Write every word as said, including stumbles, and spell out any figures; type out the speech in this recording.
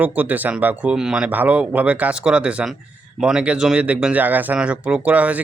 প্রয়োগ করতে চান বা খুব মানে ভালোভাবে কাজ করাতে চান, বা অনেকের জমিতে দেখবেন যে আগাছানাশক প্রয়োগ করা হয়েছে।